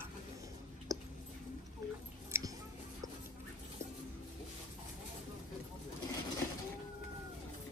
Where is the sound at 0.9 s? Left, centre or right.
Centre.